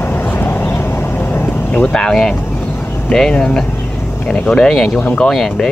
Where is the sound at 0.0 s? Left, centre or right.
Left.